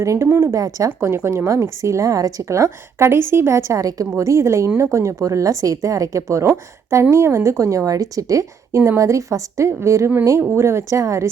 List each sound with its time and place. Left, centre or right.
0.0 s speech: right
0.3 s a woman's voice: right
0.5 s speech: right
1.0 s speech: right
3.1 s a woman's voice: right
4.2 s speech: right
7.9 s speech: right
8.7 s a woman's voice: right